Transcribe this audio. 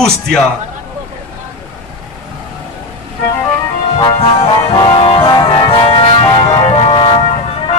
Angustia.